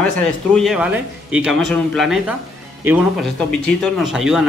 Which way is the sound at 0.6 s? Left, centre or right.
Centre.